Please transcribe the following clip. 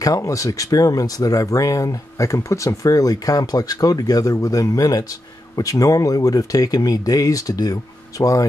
Countless experiments that I've ran, I can put some fairly complex code together within minutes, which normally would have taken me days to do. So while I